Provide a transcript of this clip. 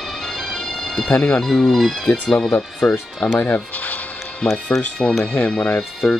Depending on who gets leveled up first, I might have my first form of him when I have third